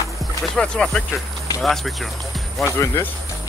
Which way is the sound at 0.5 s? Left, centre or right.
Centre.